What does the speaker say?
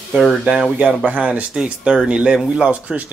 Third down, we got him behind the sticks, 3rd and 11. We lost Christian.